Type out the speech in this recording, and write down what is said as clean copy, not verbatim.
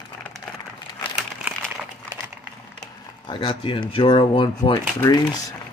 I got the Injora 1.3s.